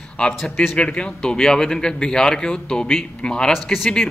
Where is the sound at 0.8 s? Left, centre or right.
Centre.